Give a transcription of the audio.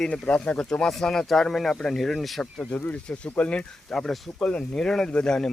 પ્રાર્થના કે ચોમાસાના 4 મહિના આપણે નિરણની શક્ત જરૂરી છે શુકલ નીર, તો આપણે શુકલ નિરણ જ બધાને.